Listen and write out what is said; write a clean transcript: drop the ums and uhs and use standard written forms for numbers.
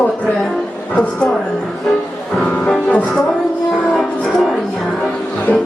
Котре повторене. Повторення, повторення.